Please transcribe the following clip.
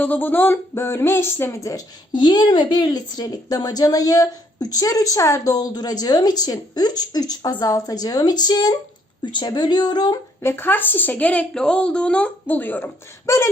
Yolu bunun bölme işlemidir. 21 litrelik damacanayı üçer üçer dolduracağım için 3 3 azaltacağım için 3'e bölüyorum ve kaç şişe gerekli olduğunu buluyorum. Bölelim.